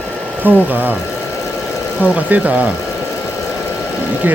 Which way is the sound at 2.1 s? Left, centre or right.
Centre.